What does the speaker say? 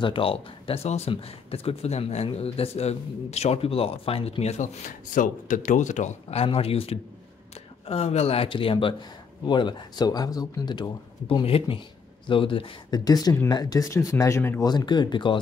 Are tall. That's awesome. That's good for them. And that's short people are fine with me as well. So the doors are tall. I'm not used to. Well, I actually am, but whatever. So I was opening the door. Boom! It hit me. So the distance measurement wasn't good because.